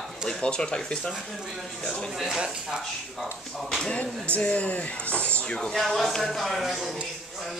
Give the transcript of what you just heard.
Light Polisher, attack your face down. Yeah, that's fine. Attack. And it's your go.